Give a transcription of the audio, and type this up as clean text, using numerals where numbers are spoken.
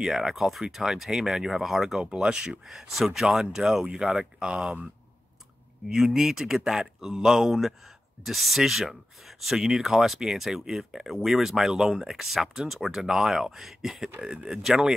Yet. I called 3 times. Hey, man, you have a heart to go. Bless you. So John Doe, you need to get that loan decision. So you need to call SBA and say, where is my loan acceptance or denial? Generally,